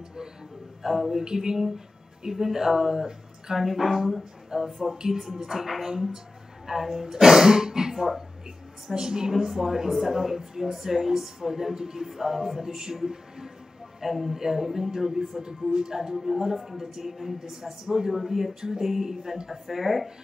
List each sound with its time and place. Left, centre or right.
0.8 s a woman's voice: centre
1.2 s a woman's voice: right; by 4.0 s centre
4.5 s a woman's voice: right
5.1 s a woman's voice: centre
9.3 s a woman's voice: centre
16.2 s a woman's voice: centre
18.9 s a woman's voice: centre